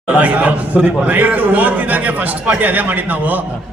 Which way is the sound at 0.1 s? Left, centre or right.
Right.